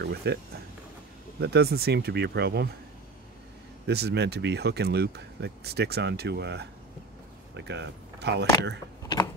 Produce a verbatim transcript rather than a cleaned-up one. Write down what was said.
With it. That doesn't seem to be a problem. This is meant to be hook and loop that sticks onto a, like a polisher.